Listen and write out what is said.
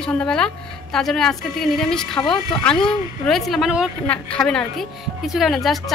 সন্ধ্যাবেলা, তার জন্য আজকে থেকে নিরামিষ খাবো। তো আমিও রয়েছিলাম, মানে ও খাবে না আর কি, কিছু খাবে না, জাস্ট।